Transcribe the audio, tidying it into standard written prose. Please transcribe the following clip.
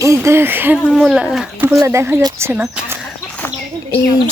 এই দেখেন মূলা, মূলা দেখা যাচ্ছে না। এই।